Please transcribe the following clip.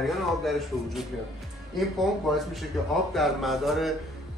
آب درش به وجود میاد. این پمپ باعث می‌شه که آب در مدار.